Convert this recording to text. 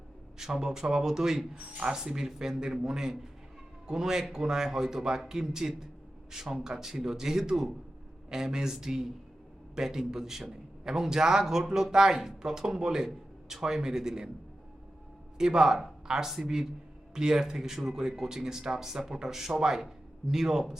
স্বভাবতই আরসিবির ফ্যানদের মনে কোনো এক কোনায় হয়তো বা কিঞ্চিত শঙ্কা ছিল, যেহেতু এমএসডি ব্যাটিং পজিশনে, এবং যা ঘটলো তাই, প্রথম বলে 6 মেরে দিলেন। এবার আরসিবির প্লেয়ার থেকে শুরু করে coaching staff, supporter সবাই নীরব।